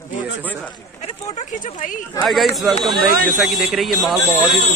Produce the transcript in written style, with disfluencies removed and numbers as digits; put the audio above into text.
BSS। अरे फोटो खींचो भाई। Hi guys, welcome back. जैसा कि देख रहे हैं ये माहौल बहुत ही।